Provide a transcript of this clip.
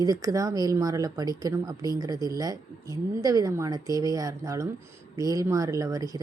இதுக்கு தான் வேல்மாறலை படிக்கணும் அப்படிங்கிறது இல்லை. எந்த விதமான தேவையாக இருந்தாலும் வேல்மாறலில் வருகிற.